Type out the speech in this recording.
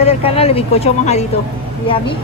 Del canal, el bizcocho mojadito. Y a mí.